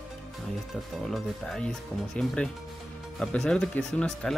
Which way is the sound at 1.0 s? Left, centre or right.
Centre.